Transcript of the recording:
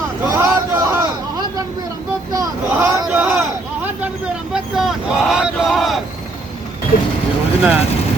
జోహార్ జోహార్ జోహార్ doctor BR Ambedkar. జోహార్ జోహార్. జోహార్ doctor BR Ambedkar. జోహార్ జోహార్. ఈ రోజున